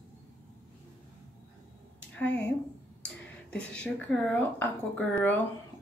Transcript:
Hi, this is your girl, Aqua Girl.